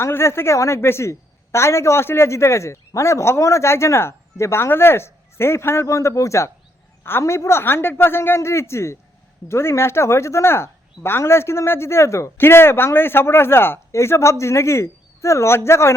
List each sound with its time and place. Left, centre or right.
0.0 s speech: left